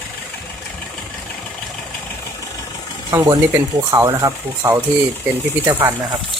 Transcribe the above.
ข้างบนนี่เป็นภูเขานะครับ ภูเขาที่เป็นพิพิธภัณฑ์นะครับ